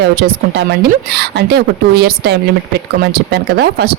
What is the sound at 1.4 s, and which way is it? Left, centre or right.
Speech, right.